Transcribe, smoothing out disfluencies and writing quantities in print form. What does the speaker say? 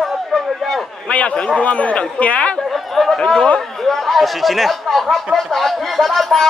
Mas yog sawv ntsuag mus ntawm tiag, sawv ntsuag. Tiam sis tsis ne.